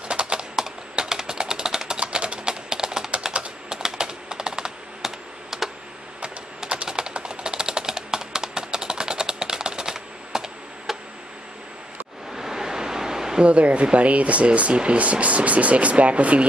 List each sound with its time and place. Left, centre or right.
0.1 s typing: right
0.6 s typing: centre
2.0 s typing: right
3.3 s typing: right
3.7 s typing: right
5.0 s a sound: centre
6.9 s a sound: right
12.3 s a sound: centre
13.4 s speech: right